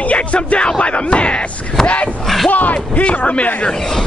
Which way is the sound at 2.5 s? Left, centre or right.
Left.